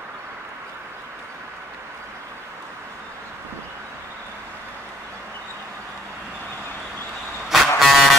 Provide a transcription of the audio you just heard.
(no speech)